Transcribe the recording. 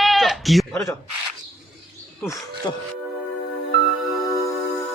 কি? ঘরে চ। উফ, চ।